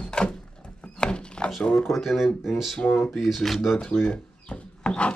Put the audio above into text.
So we're cutting it in small pieces that way.